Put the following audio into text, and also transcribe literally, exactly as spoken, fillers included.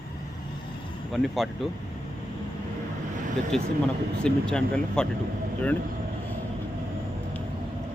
ఇవన్నీ forty two. ఇది వచ్చేసి మనకు semi champion forty two చూడండి.